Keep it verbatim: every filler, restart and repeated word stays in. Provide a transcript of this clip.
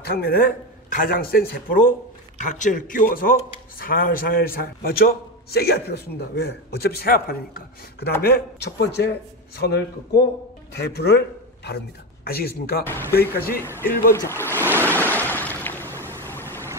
탕면에 가장 센 세포로 각질을 끼워서 살살살, 맞죠? 세게 할 필요 없습니다. 왜? 어차피 세합판이니까. 그 다음에 첫 번째 선을 긋고 테이프를 바릅니다. 아시겠습니까? 여기까지 일 번.